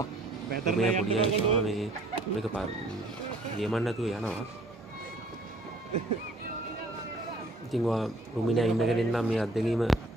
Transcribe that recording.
රුමේයා පොඩි අය පවා මේක නියමන් නැතුව යනවා. ඉතින් ඔයා රුමේනියා ඉන්න කෙනෙක් නම් මේ අත්දැකීම.